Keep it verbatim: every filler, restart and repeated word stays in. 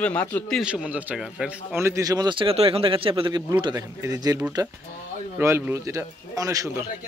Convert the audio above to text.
মাত্র তিনশো পঞ্চাশ টাকা ফ্রেন্ডস, অনলি তিনশো পঞ্চাশ টাকা। তো এখন দেখাচ্ছি আপনাদেরকে ব্লুটা, দেখেন এই যে জেল ব্লুটা, রয়্যাল ব্লু, যেটা অনেক সুন্দর।